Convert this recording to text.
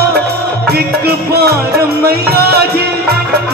एक बार मैया जी।